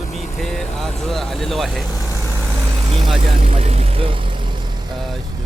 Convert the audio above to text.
मी इथे आज आलेलो आहे. मी माझ्या आणि माझे मित्र.